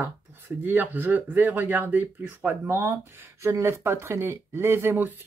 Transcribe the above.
Pour se dire, je vais regarder plus froidement, je ne laisse pas traîner les émotions.